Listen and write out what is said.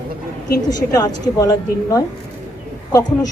কিন্তু সেটা আজকে বলার দিন নয়, কখনো।